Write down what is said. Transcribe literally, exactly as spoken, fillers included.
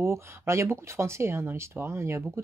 Alors il y a beaucoup de Français hein, dans l'histoire, hein. Il y a beaucoup de